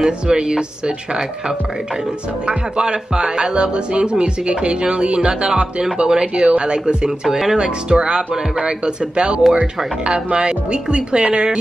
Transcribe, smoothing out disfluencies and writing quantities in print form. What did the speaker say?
This is what I use to track how far I drive and stuff. I have Spotify. I love listening to music occasionally, not that often, but when I do, I like listening to it. Kind of like store app whenever I go to Bell or Target. I have my weekly planner.